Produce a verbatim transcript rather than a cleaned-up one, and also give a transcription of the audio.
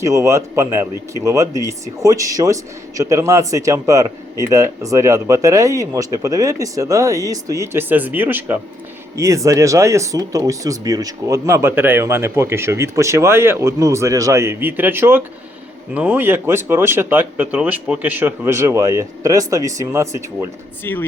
кіловат панелей, кіловат двісті. Хоч щось, чотирнадцять ампер йде заряд батареї, можете подивитися, да, і стоїть ось ця збірочка. І заряджає суто ось цю збірочку. Одна батарея у мене поки що відпочиває, одну заряджає вітрячок. Ну, якось, коротше, так Петрович поки що виживає. триста вісімнадцять вольт. Цілий.